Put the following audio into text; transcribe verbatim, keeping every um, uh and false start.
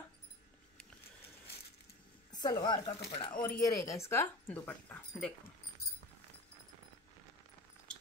सलवार का कपड़ा और ये रहेगा इसका दुपट्टा। देखो।